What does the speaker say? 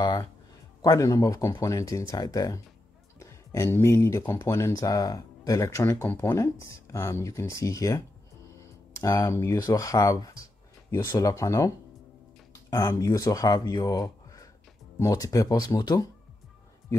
Are quite a number of components inside there, and mainly the components are the electronic components. You can see here. You also have your solar panel. You also have your multi-purpose motor. You